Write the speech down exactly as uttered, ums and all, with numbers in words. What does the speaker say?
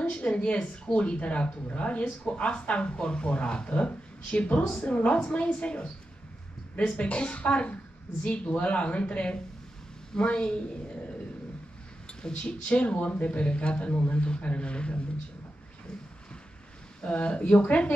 Atunci când ies cu literatura, ies cu asta încorporată și brusc sunt luați mai în serios. Respectiv sparg zidul ăla între mai... Ce, ce luăm de pe regată în momentul în care ne legăm de ceva? Știi? Eu cred că